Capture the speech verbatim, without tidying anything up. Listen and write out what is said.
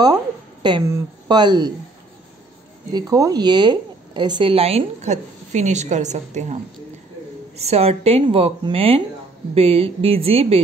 Temple. देखो, ये ऐसे लाइन फिनिश कर सकते हैं हम। Certain workman busy.